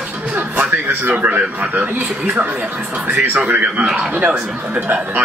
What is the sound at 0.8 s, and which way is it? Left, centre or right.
Speech, right.